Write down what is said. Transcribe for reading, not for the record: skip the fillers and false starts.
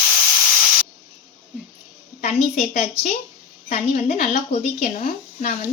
தண்ணி சேர்த்தாச்சு. தண்ணி வந்து நல்லா கொதிக்கணும். நான் வந்து